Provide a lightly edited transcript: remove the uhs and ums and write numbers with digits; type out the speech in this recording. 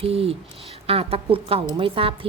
พี่ ตะกรุดเก่าไม่ทราบที่